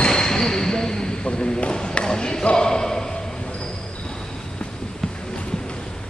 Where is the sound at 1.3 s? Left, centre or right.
Left.